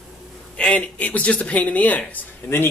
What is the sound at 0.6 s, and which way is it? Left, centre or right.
Speech, centre.